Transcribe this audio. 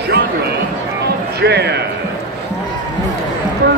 Genre of jazz.